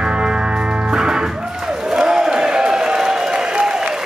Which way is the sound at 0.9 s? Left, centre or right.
Centre.